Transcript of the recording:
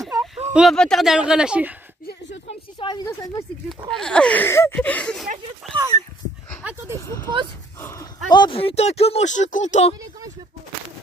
On va pas tarder à le relâcher. Je tremble si sur la vidéo ça se voit, c'est que je tremble. Les gars, je tremble. Attendez, je vous pose. Oh putain, comment je suis content. Je mets les gants et je le pose.